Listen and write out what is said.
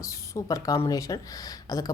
Super combination. அதுக்கப்புறம்.